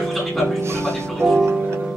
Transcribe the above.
Je vous en dis pas plus pour ne pas déflorer le sujet.